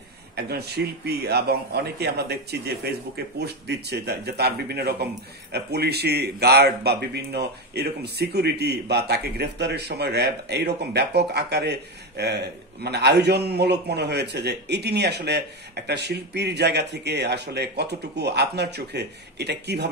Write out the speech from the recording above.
একজন শিল্পী এবং অনেকে আমরা দেখছি যে ফেসবুকে পোস্ট দিচ্ছে যে তার বিভিন্ন রকম পুলিশি গার্ড বা বিভিন্ন এরকম সিকিউরিটি বা তাকে গ্রেফতারের সময় র্যাব এইরকম ব্যাপক আকারে মানে আয়োজনমূলক মনে হয়েছে, যে এটি নিয়ে আসলে একটা শিল্পীর জায়গা থেকে আসলে কতটুকু আপনার চোখে এটা কিভাবে?